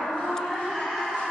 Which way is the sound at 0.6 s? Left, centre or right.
Centre.